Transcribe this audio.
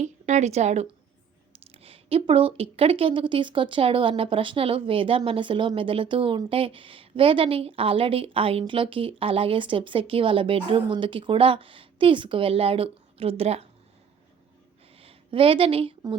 నడిచాడు. ఇప్పుడు ఇక్కడికి ఎందుకు తీసుకొచ్చాడు అన్న ప్రశ్నలు వేద మనసులో మెదలుతూ ఉంటే వేదని ఆల్రెడీ ఆ ఇంట్లోకి అలాగే స్టెప్స్ ఎక్కి వాళ్ళ బెడ్రూమ్ ముందుకి కూడా తీసుకువెళ్ళాడు రుద్ర. వేదని.